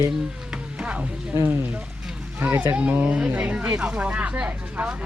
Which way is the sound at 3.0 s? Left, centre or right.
Right.